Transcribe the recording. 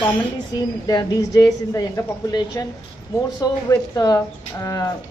Commonly seen these days in the younger population, more so with